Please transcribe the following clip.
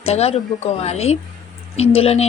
మెత్తగా రుబ్బుకోవాలి. ఇందులో నేను.